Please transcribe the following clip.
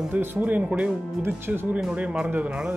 வந்து சூரியன் கூட உதிச்சு சூரியனுடைய மறைஞ்சதுனால.